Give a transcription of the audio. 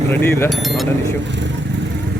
Ready ಇದೆ, not an issue.